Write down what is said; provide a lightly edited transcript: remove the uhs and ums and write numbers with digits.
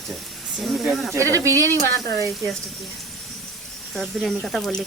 এটা বিরিয়ানি বানাতে হবে এই পেঁয়াজটা দিয়ে। তোর বিরিয়ানি কথা বললি।